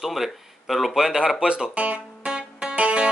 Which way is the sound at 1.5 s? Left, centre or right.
Right.